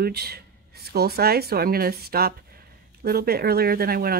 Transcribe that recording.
Huge skull size, so I'm going to stop a little bit earlier than I would on.